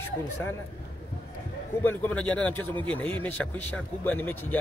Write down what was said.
Shukuru sana. Kubwa ni kwamba tunajiandaa na mchezo mwingine. Hii imeshakwisha. Kubwa ni mechi ijayo.